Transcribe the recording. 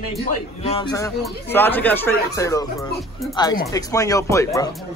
You know what I'm saying? So I just got straight potatoes, bro. All right, explain your plate, bro.